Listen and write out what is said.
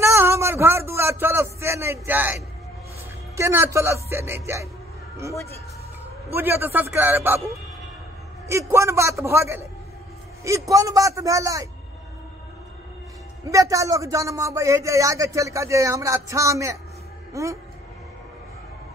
हमर घर दुआर चलत से नहीं जानि, केना चलत से नहीं जानि। बुझियौ तऽ सब्सक्राइबर बाबू, ई कोन बात भऽ गेलै, ई कोन बात भेलै? बेटा लोक जन्मबै है जे आगे चलि कऽ जे हमरा छाँहमे।